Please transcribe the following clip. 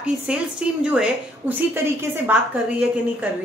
आपकी sales team जो है उसी तरीके से बात कर रही है कि नहीं कर रही।